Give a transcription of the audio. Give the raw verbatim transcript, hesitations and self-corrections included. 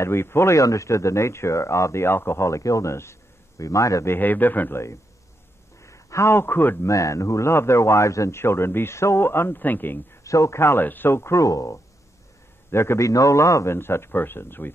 Had we fully understood the nature of the alcoholic illness, we might have behaved differently. How could men who love their wives and children be so unthinking, so callous, so cruel? There could be no love in such persons, we